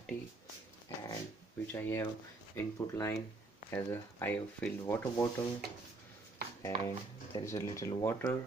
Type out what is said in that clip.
And which I have input line as a I have filled water bottle, and there is a little water.